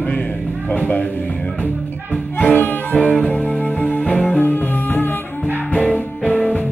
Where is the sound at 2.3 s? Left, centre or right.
Left.